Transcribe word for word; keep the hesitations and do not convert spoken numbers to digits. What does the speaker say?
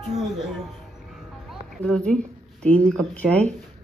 चलो जी, तीन कप चाय।